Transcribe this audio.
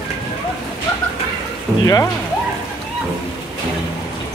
Yeah.